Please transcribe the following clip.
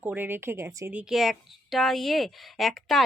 করে রেখে গেছে। এদিকে একটা একটা।